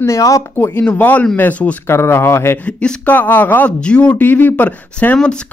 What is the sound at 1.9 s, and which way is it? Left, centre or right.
Speech, left.